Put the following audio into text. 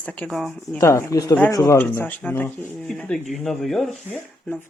Takiego, nie wiem, Tak, jest to wyczuwalne. welur czy coś, no, taki inny. I tutaj gdzieś Nowy Jork, nie? No.